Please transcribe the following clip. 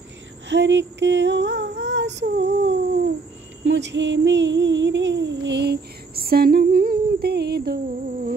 हर एक आंसू मुझे मेरे सनम दे दो।